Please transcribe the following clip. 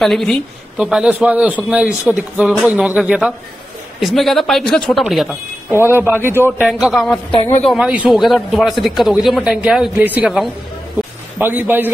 पहले भी थी, तो पहले उस वक्त मैं इसको प्रॉब्लम को इग्नोर कर दिया था। इसमें क्या था, पाइप इसका छोटा पड़ गया था और बाकी जो टैंक का काम, टैंक में तो हमारा इशू हो गया था, दोबारा से दिक्कत हो गई थी, मैं टैंक क्या है रिप्लेस ही कर रहा हूँ। बाकी।